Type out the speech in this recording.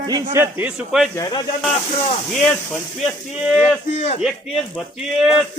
330 रुपये जयराजांना. 20, 25, 30, 31, 32.